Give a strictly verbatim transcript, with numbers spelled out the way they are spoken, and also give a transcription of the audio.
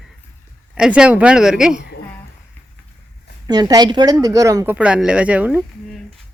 અચ્છા, હું ભણવર કઈ ટાઈટ પડે ને તો ગરમ કપડાને લેવા જવું ને.